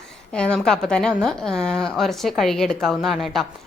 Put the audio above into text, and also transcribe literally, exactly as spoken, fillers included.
നമുക്ക് അപ്പം തന്നെ ഒന്ന് ഉരച്ച് കഴുകിയെടുക്കാവുന്നതാണ് കേട്ടോ.